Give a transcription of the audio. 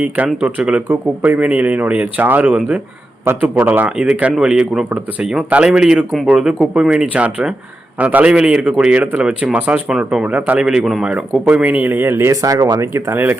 கண் தொற்றுகளுக்கு குப்பைமேனி இலையினுடைய சாறு வந்து பத்து போடலாம். இது கண் வலியை குணப்படுத்த செய்யும். தலைவலி இருக்கும் பொழுது குப்பைமேனி சாற்றை அந்த தலைவலி இருக்கக்கூடிய இடத்துல வச்சு மசாஜ் பண்ணிட்டோம் அப்படின்னா தலைவலி குணமாயிடும். குப்பைமேனி இலையை லேசாக வதக்கி தலையில்